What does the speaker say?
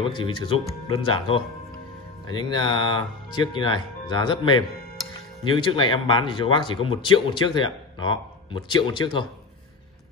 Bác chỉ sử dụng đơn giản thôi. Những chiếc như này giá rất mềm. Như chiếc này em bán thì cho bác chỉ có 1 triệu một chiếc thôi ạ. Đó, 1 triệu một chiếc thôi.